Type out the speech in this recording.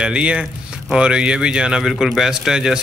जाली है और ये भी जो है ना बिल्कुल बेस्ट है। जैसे।